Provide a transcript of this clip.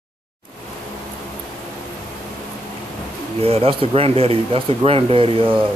Yeah, that's the granddaddy. That's the granddaddy.